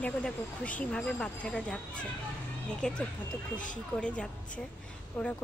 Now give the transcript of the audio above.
দেখো দেখো খুশিভাবে বাচ্চারা যাচ্ছে, দেখেছো কত খুশি করে যাচ্ছে ওরা।